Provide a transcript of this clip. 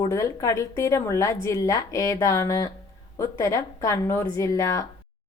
കൂടുതൽ കടൽത്തീരമുള്ള ജില്ല ഏതാണ്? ഉത്തരം കണ്ണൂർ ജില്ല.